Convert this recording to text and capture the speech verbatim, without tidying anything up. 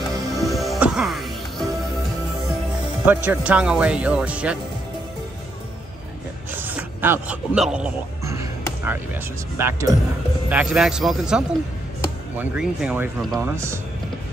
Put your tongue away, you little shit. Out. All right, you bastards. Back to it. Back to back smoking something. One green thing away from a bonus.